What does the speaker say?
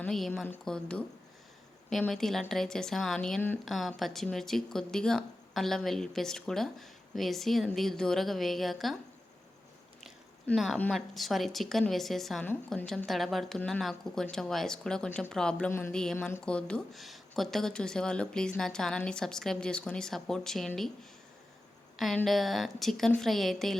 ఏమనుకోవద్దు. మేమైతే ఇలా ట్రై చేసాము. ఆనియన్, పచ్చిమిర్చి, కొద్దిగా అల్లం వెల్లుల్లి పేస్ట్ కూడా వేసి అది దూరగా వేగాక చికెన్ వేసేసాను. కొంచెం తడబడుతున్నా, నాకు కొంచెం వాయిస్ కూడా కొంచెం ప్రాబ్లం ఉంది, ఏమనుకోవద్దు. కొత్తగా చూసేవాళ్ళు ప్లీజ్ నా ఛానల్ని సబ్స్క్రైబ్ చేసుకొని సపోర్ట్ చేయండి. And chicken fry అయితే.